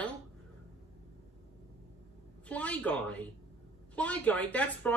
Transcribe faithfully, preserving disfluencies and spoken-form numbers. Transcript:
Fly Guy. Fly Guy, that's